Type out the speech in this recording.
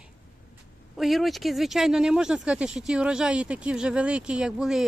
Огірочки, звичайно, не можна сказати, що ті урожаї такі вже великі, як були.